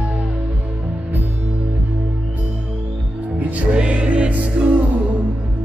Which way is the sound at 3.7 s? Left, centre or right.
Right.